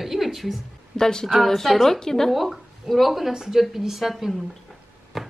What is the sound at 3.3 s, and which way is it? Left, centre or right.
Speech, centre.